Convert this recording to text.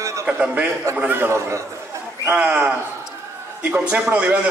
Que també amb una mica d'ordre. I com sempre, el divendres.